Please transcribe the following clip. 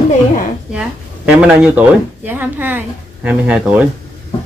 Đi hả? Dạ. Em mới bao nhiêu tuổi? Dạ 22. 22 tuổi.